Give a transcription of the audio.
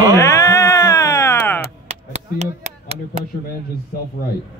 Yeah! Let's see if Under Pressure manages self-right.